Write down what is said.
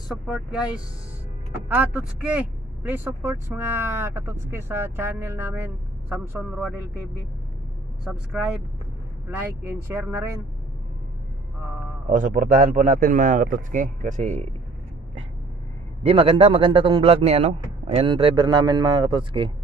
Support guys. Ah, Tutski. Please support mga katutski sa channel namin, Samson Ruadel TV. Subscribe, like, and share na rin. O, suportahan po natin mga katutski kasi di maganda, maganda tong vlog ni ano. Ayan ang driver namin mga katutski.